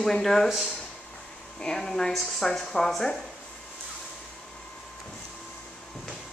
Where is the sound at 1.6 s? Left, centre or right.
Centre.